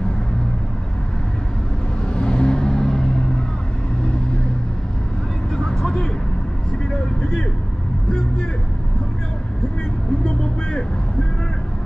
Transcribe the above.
살인교사 처지 11월 6일 태극기 혁명 국민운동본부의 표현을.